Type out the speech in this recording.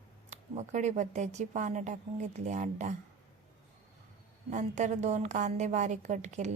मग कढीपत्त्याची पानं टाकून घेतली 8-10. नंतर 2 कांदे बारीक कट केले.